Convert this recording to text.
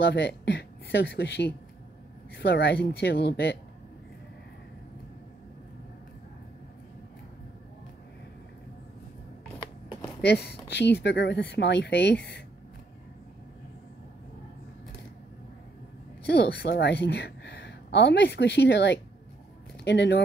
Love it. So squishy. Slow rising too a little bit. This cheeseburger with a smiley face. It's a little slow rising. All of my squishies are like in a normal